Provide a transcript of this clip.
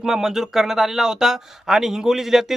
विमा मंजूर करण्यात आलेला होता आणि हिंगोली जिल्ह्यातील.